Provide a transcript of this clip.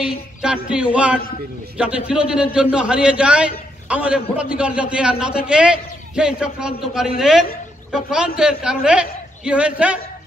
চারটি ওয়ার্ড যাতে চিরদিনের জন্য হারিয়ে যায়, আমাদের ভোটাধিকার যাতে আর না থাকে, সেই চক্রান্তকারীদের চক্রান্তের কারণে কি হয়েছে?